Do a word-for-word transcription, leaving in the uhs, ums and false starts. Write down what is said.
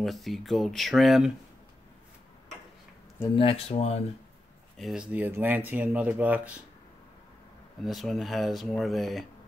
With the gold trim. The next one is the Atlantean mother box, and this one has more of a